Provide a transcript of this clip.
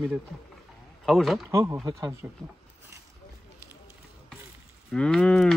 मी देतो. खाऊ सर? हो हो, हे खाऊ शकतो.